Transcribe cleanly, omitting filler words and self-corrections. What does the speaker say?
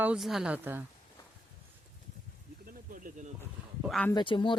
पाऊस झाला होता. आंब्याचे मोर.